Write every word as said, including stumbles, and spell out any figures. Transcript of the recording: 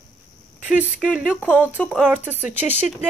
Püsküllü koltuk örtüsü çeşitli.